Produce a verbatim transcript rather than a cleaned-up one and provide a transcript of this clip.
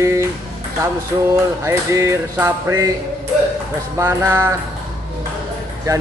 Samsul, Haidir, Sapri, Resmana, dan